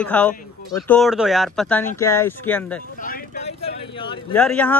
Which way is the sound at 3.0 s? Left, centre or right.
Left.